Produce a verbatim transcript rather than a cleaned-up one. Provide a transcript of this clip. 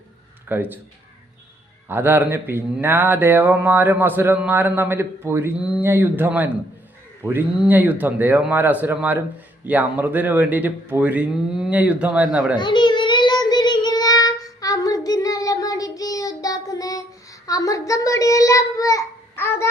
കഴിച്ചു. അതറിഞ്ഞ് പിന്നെ ദേവന്മാരും അസുരന്മാരും തമ്മിൽ പൊരിഞ്ഞ യുദ്ധമായിരുന്നു. പൊരിഞ്ഞ യുദ്ധം. ദേവന്മാരും അസുരന്മാരും ഈ അമൃതിന് വേണ്ടിയിട്ട് പൊരിഞ്ഞ യുദ്ധമായിരുന്നു അവിടെ. അതിന് ഇവരെല്ലാം എന്തിനിങ്ങനെ അമൃതിനെല്ലാം വേണ്ടിട്ട് യുദ്ധാക്കുന്നത്? അമൃതം പൊടിയെല്ലാം വ- അത്.